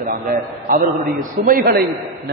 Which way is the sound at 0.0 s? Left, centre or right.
Right.